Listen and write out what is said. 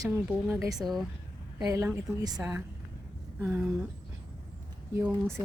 Siyang bunga, guys, oh. Kaya lang itong isa, yung